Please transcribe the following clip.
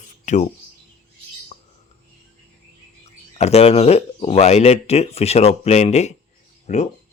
2. അടുത്ത വരുന്നത് violet Fisher ഒപ്ലൈന്റെ ഒരു.